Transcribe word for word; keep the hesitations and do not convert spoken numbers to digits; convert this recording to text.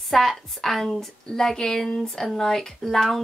Sets and leggings and like lounge.